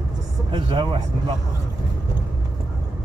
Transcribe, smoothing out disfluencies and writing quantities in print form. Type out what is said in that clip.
هزها واحد الماء.